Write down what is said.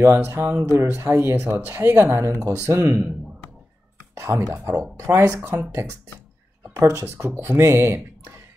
이러한 상황들 사이에서 차이가 나는 것은 다음이다. 바로 price context purchase, 그 구매에.